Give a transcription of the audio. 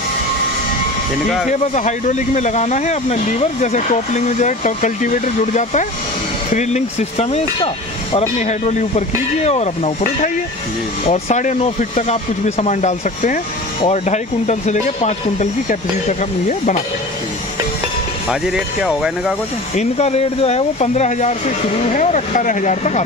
इनका पीछे बस हाइड्रोलिक में लगाना है अपना लीवर, जैसे टॉपलिंग में जो है कल्टीवेटर जुड़ जाता है, 3 लिंक सिस्टम है इसका, और अपनी हाइड्रोलिक ऊपर कीजिए और अपना ऊपर उठाइए। और 9.5 फीट तक आप कुछ भी सामान डाल सकते हैं और 2.5 कुंटल से लेकर 5 कुंटल की कैपेसिटी तक हम ये बनाते हैं। हाँ जी, रेट क्या होगा इनका कुछ? इनका रेट जो है वो 15,000 से शुरू है और 18,000 तक आता है।